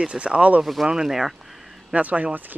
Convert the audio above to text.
It's all overgrown in there. And that's why he wants to keep.